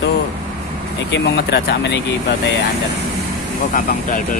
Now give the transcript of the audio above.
Itu iki mau ngedrat sak meniki baute anyar. Engko gampang dal-dal.